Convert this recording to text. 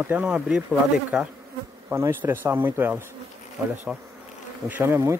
Até não abrir pro lado de cá, para não estressar muito elas. Olha só, o enxame é muito.